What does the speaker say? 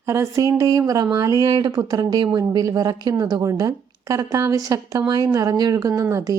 റസീന്റെയും റമാലിയായുടെ പുത്രന്റെയും മുൻപിൽ വിറയ്ക്കുന്നതുകൊണ്ട് കർത്താവ് ശക്തമായി നിറഞ്ഞൊഴുകുന്ന നദി.